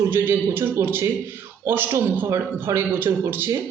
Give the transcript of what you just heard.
সূর্য যে গোচর করছে অষ্টম ঘরে গোচর করছে।